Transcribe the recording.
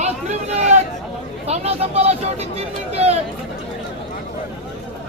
3 minute. सामना संपायला शेवटी 3 मिनिटे.